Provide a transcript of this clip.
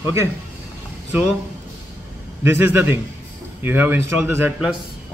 Okay, so this is the thing. You have installed the ZPlus.